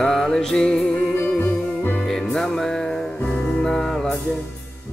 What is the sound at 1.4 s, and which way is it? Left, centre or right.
Music, left.